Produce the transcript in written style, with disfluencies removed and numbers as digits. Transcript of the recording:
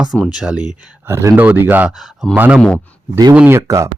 ఉంచాలి. రెండవదిగా మనము దేవుని యొక్క